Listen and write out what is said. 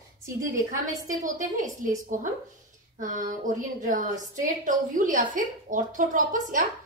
सीधी रेखा में स्थित होते हैं, इसलिए इसको हम Orient straight ovule या फिर ऑर्थोट्रोपस या